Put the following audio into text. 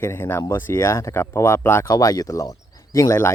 เฮ็ดให้น้ำบ่เสียนะครับ เพราะว่าปลาเขาว่ายอยู่ตลอด ยิ่งหลายๆ